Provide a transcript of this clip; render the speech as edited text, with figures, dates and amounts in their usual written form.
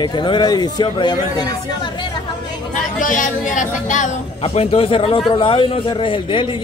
Que no hubiera división prácticamente. Yo ya lo hubiera aceptado. Ah, pues entonces cerrar el otro lado y no cerré el de él.